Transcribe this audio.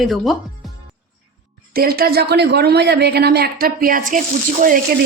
দেবো। তেলটা যখনই গরম হয়ে যাবে, এখানে আমি একটা পেঁয়াজকে কুচি করে রেখে দিই।